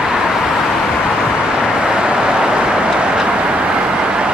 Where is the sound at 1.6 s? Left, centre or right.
Centre.